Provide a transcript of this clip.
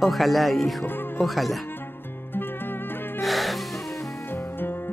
Ojalá, hijo, ojalá.